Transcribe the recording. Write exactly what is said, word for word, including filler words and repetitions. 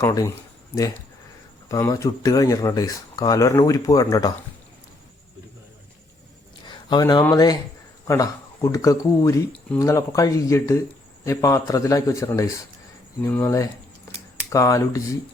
ഇനി ദേ അപ്പം നമ്മ ചുട്ട് കഴിഞ്ഞിട്ടുണ്ട് ഗൈസ്. കാലൊരെണ്ണം ഊരിപ്പോയിട്ടുണ്ട് കേട്ടോ. അവനെ നമ്മതേ കണ്ട കുടുക്ക കൂരി ഇന്നലെ കഴുകിയിട്ട് ദേ പാത്രത്തിലാക്കി വെച്ചിട്ടുണ്ട് ഗൈസ്. ഇനി നമ്മളെ കാലൊടിച്ച്.